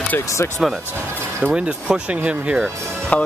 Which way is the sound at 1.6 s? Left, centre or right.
Centre.